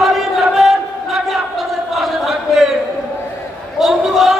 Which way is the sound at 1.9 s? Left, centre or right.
Centre.